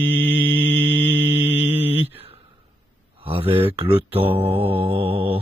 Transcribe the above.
Avec le temps.